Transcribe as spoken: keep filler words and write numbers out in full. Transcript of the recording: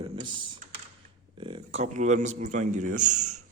E, kablolarımız buradan giriyor.